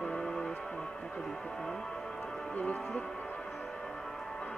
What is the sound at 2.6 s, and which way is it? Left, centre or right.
Music, left.